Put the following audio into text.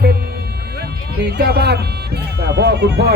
เป็น นี่เจ้าบ้าน เพราะคุณพ่อ